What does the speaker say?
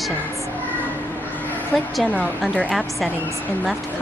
Click General under App Settings in left